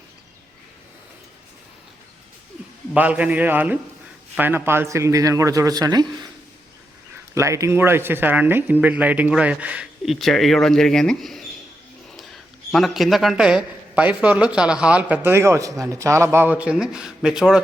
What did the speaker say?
Balcony hall పైన Paul ceiling design కూడా చూడొచ్చండి. లైటింగ్ కూడా ఇచ్చేసారండి. ఇన్బిల్ట్ లైటింగ్ కూడా ఇవ్వడం జరిగింది. మన కింద కంటే పై ఫ్లోర్లో చాలా హాల్ పెద్దదిగా వచ్చిందండి. చాలా బాగా వచ్చింది. మీరు చూడొచ్చు.